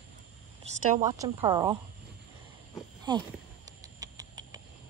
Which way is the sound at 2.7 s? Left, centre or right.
Centre.